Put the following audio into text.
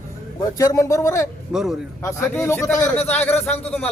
Chairman बरोबर आहे? बरोबर आहे. हा, सगळे लोक तयार आहेत. करण्याचा आग्रह सांगतो तुम्हाला.